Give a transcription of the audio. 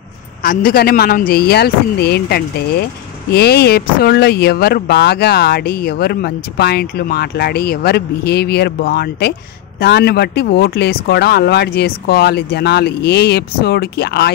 అందుకని మనం చేయాల్సింది ఏంటంటే, ఏ ఎపిసోడ్లో ఎవరు బాగా ఆడి, ఎవరు మంచి పాయింట్లు మాట్లాడి, ఎవరు బిహేవియర్ బాగుంటే దాన్ని బట్టి ఓట్లు వేసుకోవడం అలవాటు చేసుకోవాలి జనాలు. ఏ ఎపిసోడ్కి ఆ